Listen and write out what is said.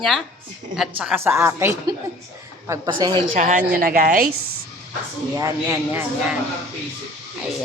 Niya at saka sa akin. Pagpasensyahan nyo na, guys. Yan, yan, yan, yan. Ayan.